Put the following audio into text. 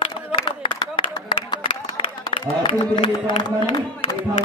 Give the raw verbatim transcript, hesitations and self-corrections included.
Chini prize money.